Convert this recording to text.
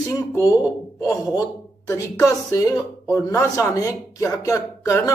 सिंह को बहुत तरीका से और ना जाने क्या क्या करना।